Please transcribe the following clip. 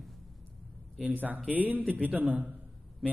ඒ නිසා කේන්ති පිටම මේ.